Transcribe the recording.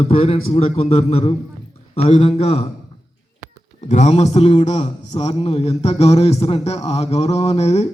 Parents కూడా కొందరు ఉన్నారు. ఆ విధంగా గ్రామస్తులు కూడా సార్ను ఎంత గౌరవిస్తారంటే ఆ గౌరవం అనేది.